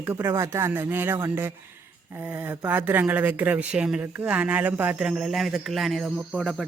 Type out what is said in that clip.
அப்புறம் பார்த்தா அந்த மேலே கொண்டு பாத்திரங்களை வைக்கிற விஷயம் இருக்குது. ஆனாலும் பாத்திரங்கள் எல்லாம் இதுக்கெல்லாம் ஏதோ போடப்பட்டு.